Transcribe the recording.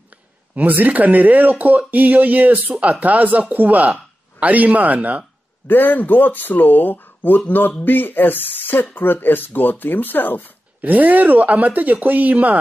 Muzirikane rero ko iyo Yesu ataza kuba ari Imana, then God's law would not be as sacred as God himself. Rero amategeko y'Imana.